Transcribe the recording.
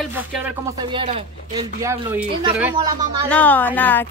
Pues quiero ver cómo se viera el diablo y quiero ver. Como la mamá. No, nada.